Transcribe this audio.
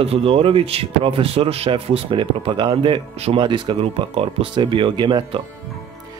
Todorović, profesor, šef usmene propagande, šumadijska grupa korpusa je bio Gemeto.